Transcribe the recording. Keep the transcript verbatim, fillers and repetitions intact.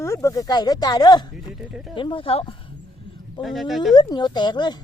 ดเบิ่งไกลๆเด้อจ้าเด้อ เห็นบ่เท้า ปื๊ดเหนียวแตกเลย